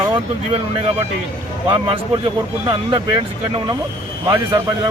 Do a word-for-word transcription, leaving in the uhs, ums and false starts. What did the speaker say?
భగవంతుని దీవెనలు ఉన్నాయి కాబట్టి వా- మనస్ఫూర్తిగా కోరుకుంటున్నా. అందరు పేరెంట్స్ ఇక్కడనే ఉన్నాము. మాజీ సర్పంచ్ గారు.